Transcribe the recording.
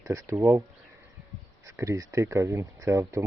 Тестував, скрізь тикав, він це автомат.